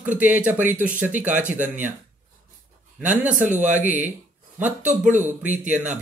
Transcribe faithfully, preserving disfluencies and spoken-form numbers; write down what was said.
ಕೃತೇ ಚ ಪರಿತುಷ್ಯತಿ ಕಾಚಿದನ್ಯ. ನನ್ನ ಸಲುವಾಗಿ ಮತ್ತೊಬ್ಬಳು ಪ್ರೀತಿಯನ್ನು.